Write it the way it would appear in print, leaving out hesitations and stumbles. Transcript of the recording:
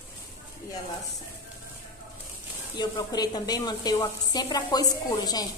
E ela assim. E eu procurei também manter sempre a cor escura, gente.